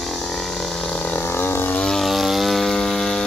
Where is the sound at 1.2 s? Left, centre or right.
Left.